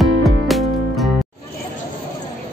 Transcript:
(no speech)